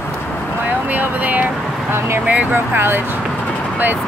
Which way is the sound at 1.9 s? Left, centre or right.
Right.